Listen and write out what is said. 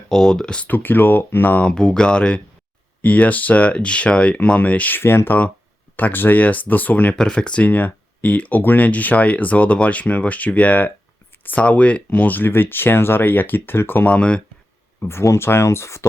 Od 100 kg na Bułgary. I jeszcze dzisiaj mamy święta, także jest dosłownie perfekcyjnie. I ogólnie dzisiaj załadowaliśmy właściwie cały możliwy ciężar, jaki tylko mamy, włączając w to.